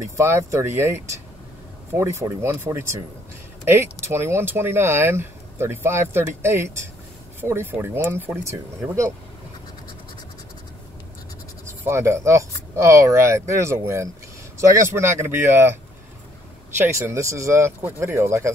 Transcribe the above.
35, 38, 40, 41, 42. 8, 21, 29, 35, 38, 40, 41, 42. Here we go. Let's find out. Oh, all right. There's a win. So I guess we're not going to be chasing. This is a quick video, like I